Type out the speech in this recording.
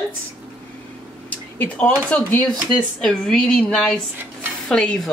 It also gives this a really nice flavor.